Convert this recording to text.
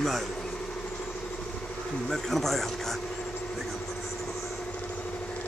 మీద కనపడే హల్కా కనపడలేదు.